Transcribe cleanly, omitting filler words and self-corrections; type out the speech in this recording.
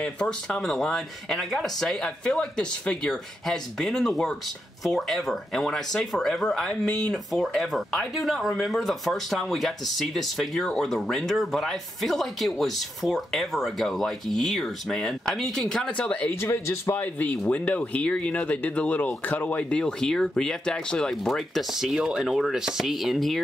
First time in the line, and I gotta say, I feel like this figure has been in the works forever. And when I say forever, I mean forever. I do not remember the first time we got to see this figure or the render, but I feel like it was forever ago, like years, man. I mean, you can kind of tell the age of it just by the window here. You know, they did the little cutaway deal here where you have to actually like break the seal in order to see in here.